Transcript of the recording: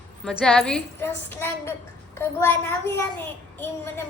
મજા આવી? કૃષ્ણ ભગવાન આવ્યા ને એ મને.